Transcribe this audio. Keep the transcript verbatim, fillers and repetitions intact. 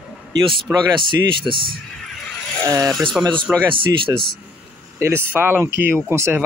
E os progressistas, é, principalmente os progressistas, eles falam que o conservadorismo